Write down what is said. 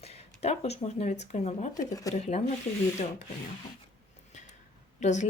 Також можна відсканувати та переглянути відео про нього.